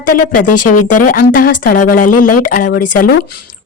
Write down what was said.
ಕತ್ತಲೆ ಪ್ರದೇಶವಿದ್ದರೆ ಅಂತಹ ಸ್ಥಳಗಳಲ್ಲಿ ಲೈಟ್ ಅಳವಡಿಸಲು.